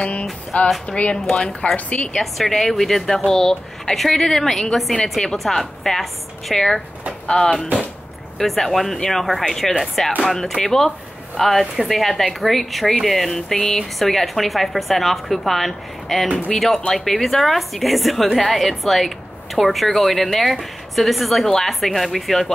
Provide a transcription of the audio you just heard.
3-in-1 car seat yesterday. We did the whole, I traded in my Inglesina tabletop fast chair. It was that one, you know, her high chair that sat on the table, because they had that great trade-in thingy. So we got 25% off coupon, and we don't like Babies R Us. You guys know that. It's like torture going in there. So this is like the last thing that we feel like